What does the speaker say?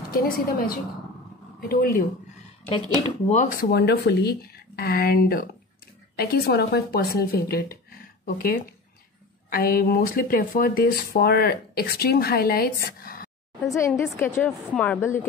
Can you see the magic? I told you, like, it works wonderfully, and like, it's one of my personal favorite. Okay, I mostly prefer this for extreme highlights. Also, in this sketch of marble, you